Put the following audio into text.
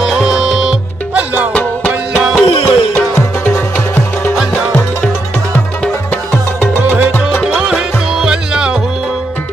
अल्लाह।